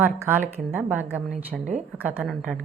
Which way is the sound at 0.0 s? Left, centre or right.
Centre.